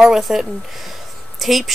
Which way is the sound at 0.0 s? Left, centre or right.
Centre.